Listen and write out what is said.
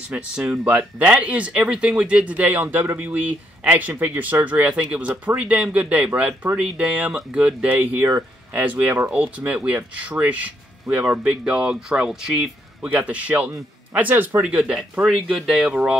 Soon, but that is everything we did today on WWE Action Figure Surgery. I think it was a pretty damn good day, Brad. Pretty damn good day here as we have our Ultimate, we have Trish, we have our big dog, Tribal Chief, we got the Shelton. I'd say it was a pretty good day. Pretty good day overall.